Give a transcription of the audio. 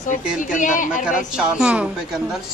Retail के अंदर मैं कह रहा हूँ 400 रुपए के अंदर।